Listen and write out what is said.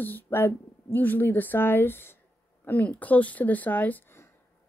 Like usually the size, I mean close to the size.